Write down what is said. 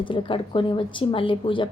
చేతులు కడుక్కొని వచ్చి మళ్ళీ పూజ.